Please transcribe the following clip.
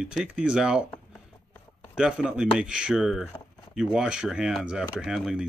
You take these out, definitely make sure you wash your hands after handling these.